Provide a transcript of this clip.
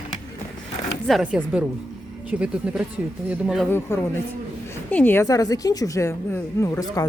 Зараз я зберу. Чи ви тут не працюєте? Я думала, ви охоронець. Ні, я зараз закінчу вже, ну, розказ.